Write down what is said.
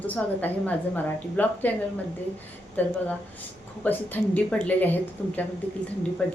स्वागत आहे माझं मराठी ब्लॉग चॅनलमध्ये. तर बघा, खूप अशी थंडी पडलेली आहे. तर तुमच्याकडे देखील थंडी पडली.